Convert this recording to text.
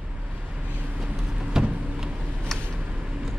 (no speech)